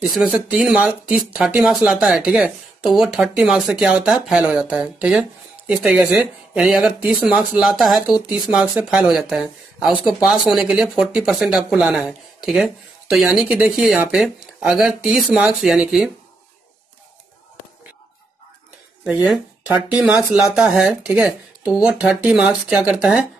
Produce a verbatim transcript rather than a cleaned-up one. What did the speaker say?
इसमें से तीन मार्क्स तीस थर्टी मार्क्स लाता है, ठीक है, तो वो थर्टी मार्क्स से क्या होता है, फेल हो जाता है, ठीक है। इस तरीके से यानी अगर तीस मार्क्स लाता है तो तीस मार्क्स से फेल हो जाता है और उसको पास होने के लिए फोर्टी परसेंट आपको लाना है, ठीक है। तो यानी कि देखिए यहाँ पे अगर तीस मार्क्स यानी कि देखिए थर्टी मार्क्स लाता है, ठीक है, तो वो थर्टी मार्क्स क्या करता है,